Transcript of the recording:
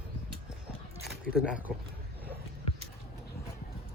Dito na ako.